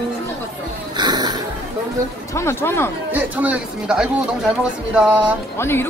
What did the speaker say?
여러분들. 1,000원, 1,000원. 예, 1,000원 여기 있습니다. 아이고, 너무 잘 먹었습니다. 아니, 이렇게.